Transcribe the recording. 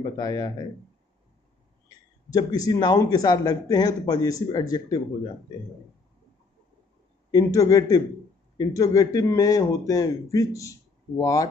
बताया है। जब किसी नाउन के साथ लगते हैं तो पजेसिव एडजेक्टिव हो जाते हैं। इंट्रोगेटिव, इंट्रोगेटिव में होते हैं which, what.